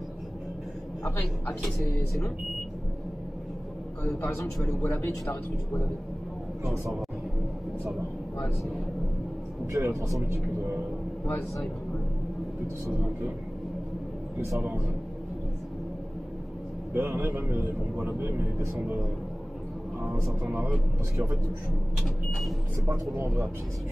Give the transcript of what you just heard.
Après, à pied, c'est long. Quand, par exemple, tu vas aller au Bois-l'Abbé, tu t'arrêtes rue du Bois-l'Abbé. Non, ça va. Ça va. Ouais, c'est. Au pire, il y a le 308 qui peut te, Ouais, c'est ça. Il peut, ouais. peut te sauver un peu. Mais ça va en vrai. D'ailleurs, il y en a même, ils vont au Bois-l'Abbé, mais ils descendent à un certain arrêt. Parce qu'en fait, c'est pas trop loin en vrai à pied si tu